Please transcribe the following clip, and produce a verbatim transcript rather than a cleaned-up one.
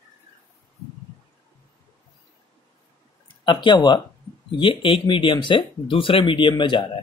अब क्या हुआ, ये एक मीडियम से दूसरे मीडियम में जा रहा है।